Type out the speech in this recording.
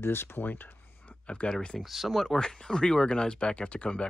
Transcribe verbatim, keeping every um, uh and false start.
This point, I've got everything somewhat reorganized back after coming back.